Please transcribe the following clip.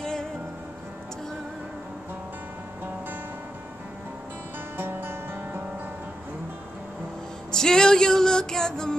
Get done. Till you look at the